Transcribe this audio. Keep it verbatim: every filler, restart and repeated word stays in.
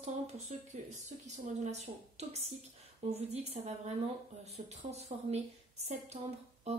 Pour ceux, que, ceux qui sont dans une relation toxique, on vous dit que ça va vraiment euh, se transformer septembre,